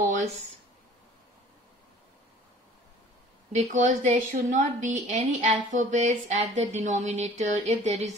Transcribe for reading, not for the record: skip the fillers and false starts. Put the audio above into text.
Because there should not be any alphabets at the denominator if there is